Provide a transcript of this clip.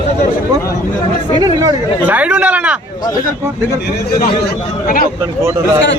Side ఉండాలన్నా.